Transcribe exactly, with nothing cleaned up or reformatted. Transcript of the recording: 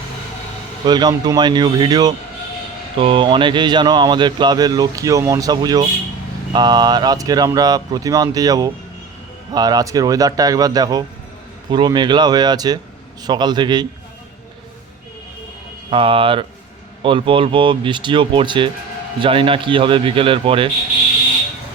Welcome to my new video. তো অনেকেই জানো আমাদের ক্লাবের লক্ষ্মী ও মনসা পুজো, আর আজকের আমরা প্রতিমা আনতে যাব। আর আজকের ওয়েদারটা একবার দেখো, পুরো মেঘলা হয়ে আছে সকাল থেকেই, আর অল্প অল্প বৃষ্টিও পড়ছে। জানি না কী হবে বিকেলের পরে।